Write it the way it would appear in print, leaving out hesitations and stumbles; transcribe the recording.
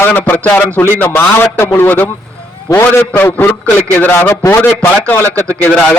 வாகன பிரச்சாரம் சொல்லி இந்த மாவட்டம் முழுவதும் போதை பொருட்களுக்கு எதிராக, போதை பழக்க வழக்கத்துக்கு எதிராக.